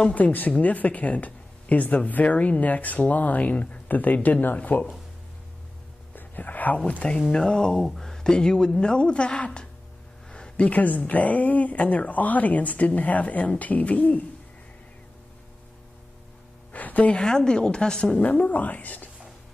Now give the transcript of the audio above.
Something significant is the very next line that they did not quote. How would they know that you would know that? Because they and their audience didn't have MTV. They had the Old Testament memorized.